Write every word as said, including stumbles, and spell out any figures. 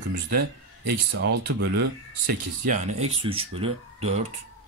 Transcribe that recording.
Kökümüzde eksi altı bölü sekiz, yani eksi üç bölü dört.